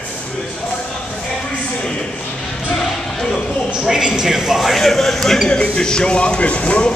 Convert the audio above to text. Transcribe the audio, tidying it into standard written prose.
With his heart and resilience. With a full training camp behind him, he will get to show off his world.